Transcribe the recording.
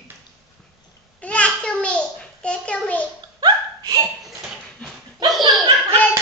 That's to me. That's to me.